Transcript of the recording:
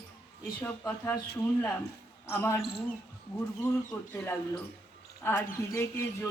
এসব কথা শুনলাম, আমার বুক গুড়গুড় করতে লাগলো আর হিদেকে।